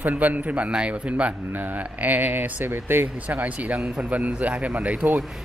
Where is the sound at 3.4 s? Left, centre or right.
Right.